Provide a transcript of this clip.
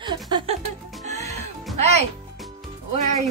Hey! Where are you?